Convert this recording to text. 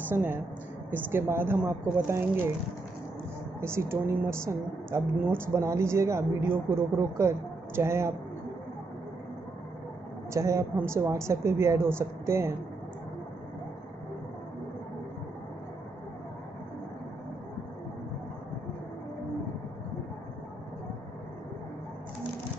है। इसके बाद हम आपको बताएंगे एसीटोन इमर्सन। अब नोट्स बना लीजिएगा वीडियो को रोक रोक कर, चाहे आप हमसे व्हाट्सएप पे भी ऐड हो सकते हैं।